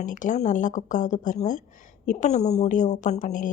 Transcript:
பண்ணிக்கலாம். நல்லா குக் ஆகுது பாருங்கள். இப்போ நம்ம மூடியை ஓப்பன் பண்ணிடலாம்.